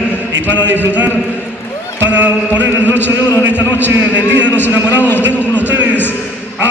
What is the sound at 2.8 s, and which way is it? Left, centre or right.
A man's voice, left.